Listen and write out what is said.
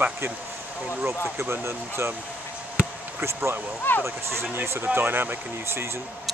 Back in Rob Vickerman and Chris Brightwell, but I guess it's a new sort of dynamic, a new season.